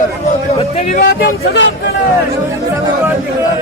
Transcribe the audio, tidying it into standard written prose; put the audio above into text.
അഭിവാദ്യം സഖാക്കളെ.